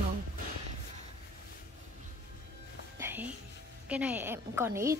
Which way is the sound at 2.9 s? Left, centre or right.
Centre.